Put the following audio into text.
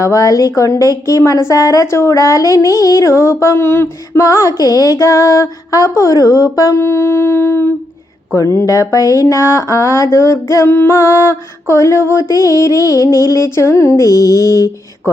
రావాలి కొండెక్కి మనసారా చూడాలి నీ రూపం మాకేగా అపురూపం. కొండపైన ఆ దుర్గమ్మ కొలువు తీరి నిలిచుంది.